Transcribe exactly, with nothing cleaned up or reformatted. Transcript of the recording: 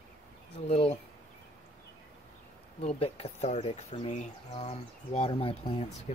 It's a little, little bit cathartic for me. Um, water my plants, get